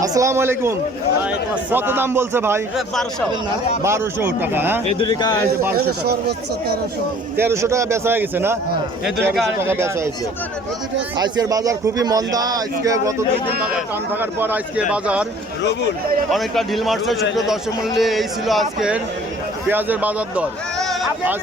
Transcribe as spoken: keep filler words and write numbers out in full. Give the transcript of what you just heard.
আসসালামু আলাইকুম। কত দাম বলছে ভাই? বারোশো। বারোশো টাকা। হ্যাঁ, এই বারোশো টাকা। সর্বোচ্চ তেরোশো। তেরোশো টাকা বেচা হয়ে গেছে না? তেরোশো টাকা বেচা হয়েছে। আজকের বাজার খুবই মন্দা। আজকে গত দুই দিন বাজার টান থাকার পর আজকে বাজার অনেকটা ঢিল মারছে। সুপ্রিয় দর্শক মূল্যে, এই ছিল আজকের পেঁয়াজের বাজার দর। আজ।